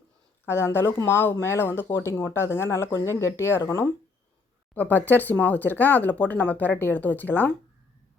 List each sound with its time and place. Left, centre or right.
0.4 s speech: left
4.7 s speech: left